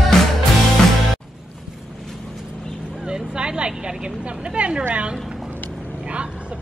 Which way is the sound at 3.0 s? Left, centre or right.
Right.